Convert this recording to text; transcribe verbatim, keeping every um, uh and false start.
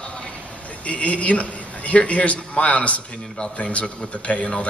You know, here, here's my honest opinion about things with, with the pay and all that.